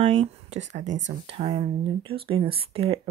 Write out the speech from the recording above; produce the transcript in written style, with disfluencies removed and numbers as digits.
Just adding some thyme. I'm just going to stir.